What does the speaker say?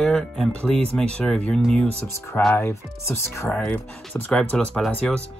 And please make sure if you're new, subscribe to Los Palacios.